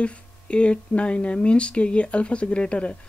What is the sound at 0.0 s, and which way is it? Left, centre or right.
Speech, centre.